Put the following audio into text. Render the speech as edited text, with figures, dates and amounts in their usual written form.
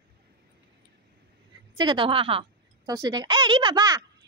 这个的话哈，都是那个，哎，李爸爸。